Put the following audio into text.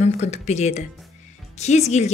Мүмкіндік береді. Кез келген.